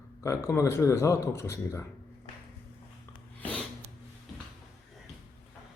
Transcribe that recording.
깔끔하게 수리돼서 더욱 좋습니다.